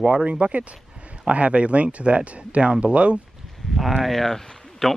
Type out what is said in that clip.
Watering bucket. I have a link to that down below. I don't